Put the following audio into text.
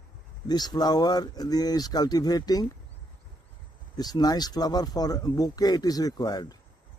This flower is cultivating. This nice flower for bouquet it is required.